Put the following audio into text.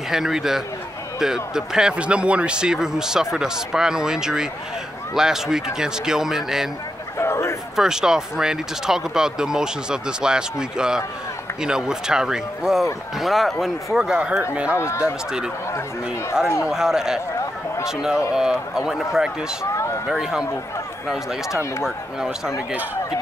Henry, the Panthers' number one receiver who suffered a spinal injury last week against Gilman. And first off, Randy, just talk about the emotions of this last week, you know, with Tyree. Well, when Ford got hurt, man, I was devastated. I mean, I didn't know how to act. But, you know, I went into practice, very humble, and I was like, it's time to work. You know, it's time to get